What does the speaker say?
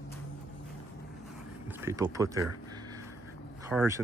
These people put their cars in.